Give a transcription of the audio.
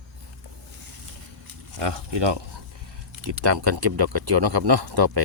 อ่ะพี่น้อง ติดตามกันเก็บดอกกระเจียวเนาะครับเนาะต่อไป